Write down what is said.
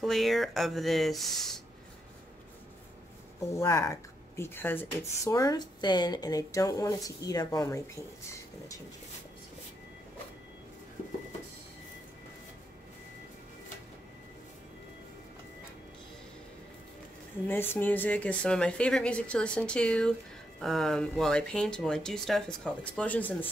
Layer of this black because it's sort of thin and I don't want it to eat up all my paint. I'm gonna change my colors here. And this music is some of my favorite music to listen to while I paint and while I do stuff. It's called Explosions in the